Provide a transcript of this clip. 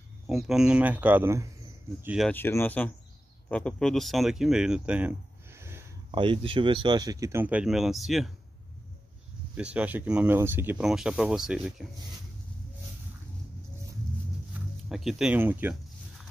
Comprando no mercado, né? A gente já tira nossa própria produção daqui mesmo do terreno. Aí deixa eu ver se eu acho aqui tem um pé de melancia. Ver se eu acho aqui uma melancia aqui para mostrar para vocês aqui. Aqui tem um aqui, ó.